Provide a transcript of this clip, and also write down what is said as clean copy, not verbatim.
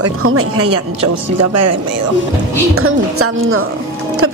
好明顯係人造士多啤梨味咯。佢唔真啊！佢。